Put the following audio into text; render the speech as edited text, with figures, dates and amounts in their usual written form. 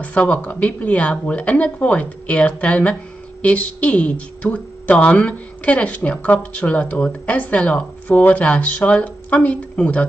A szavak a Bibliából, ennek volt értelme, és így tudtam keresni a kapcsolatot ezzel a forrással, amit mutat.